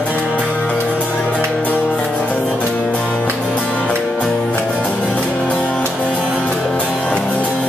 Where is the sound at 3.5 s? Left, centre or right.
Left.